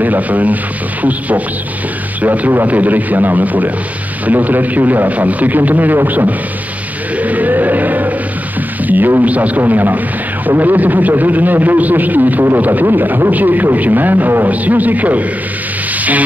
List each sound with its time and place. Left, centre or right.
0.0 s speech: right
2.2 s a man's voice: right
7.2 s music: right
9.2 s a man's voice: right
9.6 s a man's voice: right